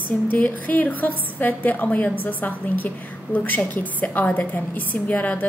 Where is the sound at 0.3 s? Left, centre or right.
Left.